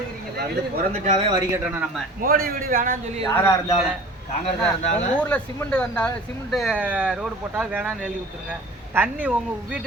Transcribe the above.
வந்து பிறந்துட்டாவே வரி கட்டணும் நம்ம. மோடி வீடு வேணாம்னு சொல்லி யாரா இருந்தாலும், காங்கிரஸா இருந்தாலும். உங்க ஊர்ல சிமெண்ட் வந்தாலும் சிமெண்ட் ரோடு போட்டாலும் வேணாம்னு எழுதி கொடுத்துருங்க. தண்ணி உங்க வீட்டு.